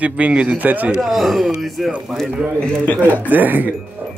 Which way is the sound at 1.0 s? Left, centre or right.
Centre.